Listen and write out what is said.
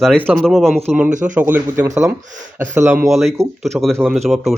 যারা ইসলাম ধর্ম বা মুসলমান রয়েছে সকলের প্রতি আমার সালাম, আসসালামু আলাইকুম। তো সকলের সালামের জবাবটা।